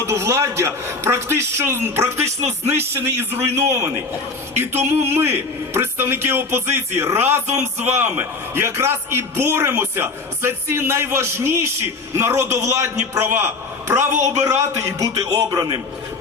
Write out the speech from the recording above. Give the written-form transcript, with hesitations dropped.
Народовладдя практично знищений і зруйнований. І тому ми, представники опозиції, разом з вами якраз і боремося за ці найважніші народовладні права. Право обирати і бути обраним.